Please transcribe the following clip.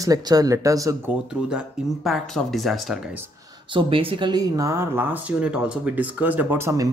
Lecture, let us go through the impacts of disaster, guys. So basically in our last unit also we discussed about some